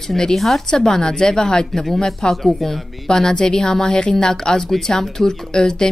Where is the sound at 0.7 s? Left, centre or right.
Centre.